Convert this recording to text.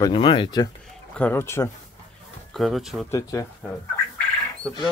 Понимаете? Короче, вот эти цыплята.